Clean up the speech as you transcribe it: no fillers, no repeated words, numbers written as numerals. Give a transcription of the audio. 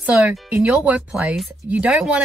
So in your workplace, you don't want